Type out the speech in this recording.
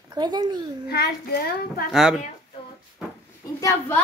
Coisa nenhuma. Rasgamos o papel Abre. todo. Então vamos.